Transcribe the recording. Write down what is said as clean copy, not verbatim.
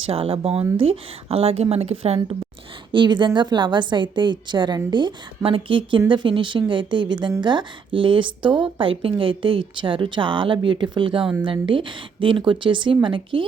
చాలా బాగుంది. అలాగే మనకి ఫ్రంట్ ఈ విధంగా ఫ్లవర్స్ అయితే ఇచ్చారండి. మనకి కింద ఫినిషింగ్ అయితే ఈ విధంగా లేస్తో పైపింగ్ అయితే ఇచ్చారు. చాలా బ్యూటిఫుల్గా ఉందండి. దీనికి వచ్చేసి మనకి.